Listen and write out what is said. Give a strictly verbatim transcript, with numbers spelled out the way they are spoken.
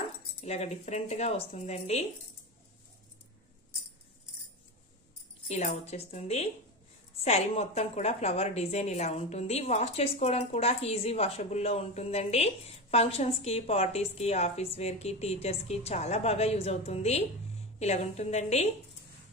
ఇలాగ డిఫరెంట్గా వస్తుందండి. ఇలా వచ్చేస్తుంది. శారీ మొత్తం కూడా ఫ్లవర్ డిజైన్ ఇలా ఉంటుంది. వాష్ చేసుకోవడం కూడా ఈజీ వాషబుల్లో ఉంటుందండి. ఫంక్షన్స్కి, పార్టీస్కి, ఆఫీస్ వేర్కి, టీచర్స్కి చాలా బాగా యూజ్ అవుతుంది. ఇలాగ ఉంటుందండి.